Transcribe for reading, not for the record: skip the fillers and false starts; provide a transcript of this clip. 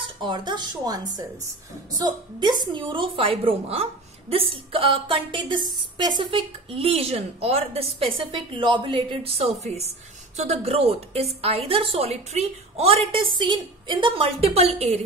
Or the Schwann cells. So this neurofibroma, this contain this specific lesion or the specific lobulated surface. So the growth is either solitary or it is seen in the multiple areas.